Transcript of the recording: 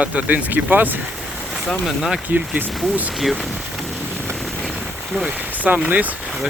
Катадинський пас саме на кількість пусків. Ну і сам низ.